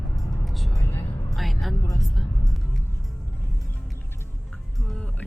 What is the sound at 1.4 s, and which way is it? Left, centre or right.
Music, centre.